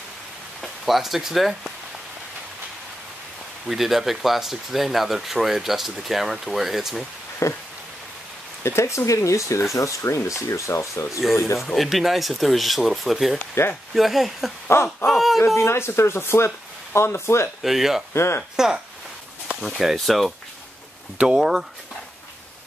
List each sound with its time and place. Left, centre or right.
0.6 s speech: centre
3.6 s speech: centre
7.4 s speech: left
8.6 s speech: left
11.6 s speech: centre
14.7 s speech: left
15.0 s speech: centre
15.5 s speech: left
17.6 s speech: centre
18.1 s speech: left
19.6 s speech: centre